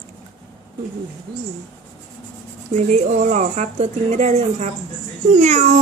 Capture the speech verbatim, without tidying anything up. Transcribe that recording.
ในวิดีโอหล่อครับ ตัวจริงไม่ได้เรื่องครับเงา